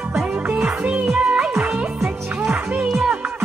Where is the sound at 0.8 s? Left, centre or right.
Right.